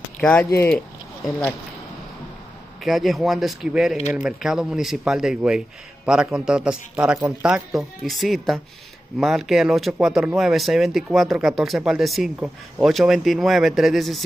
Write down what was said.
En la calle Juan de Esquivel, en el mercado municipal de Higüey. Para contacto y cita, marque el 849-624-14 par de 5, 829-317.